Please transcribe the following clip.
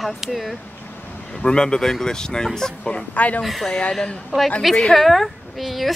Have to remember the English names for them. I don't play. I don't. Like with her, we